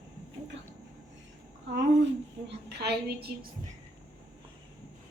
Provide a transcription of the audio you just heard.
ଖାଇବି ଚିପ୍ସ।